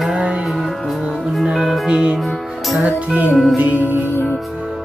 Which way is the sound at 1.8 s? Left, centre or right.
Centre.